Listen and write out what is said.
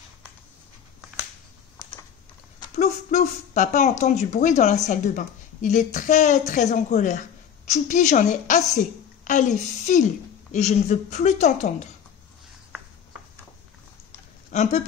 Plouf, plouf, papa entend du bruit dans la salle de bain. Il est très, très en colère. Choupi, j'en ai assez. Allez, file, et je ne veux plus t'entendre. Un peu